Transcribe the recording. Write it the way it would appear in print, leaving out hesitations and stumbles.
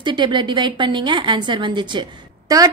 டேபிள divide பண்ணீங்க, answer வந்துச்சு. Third.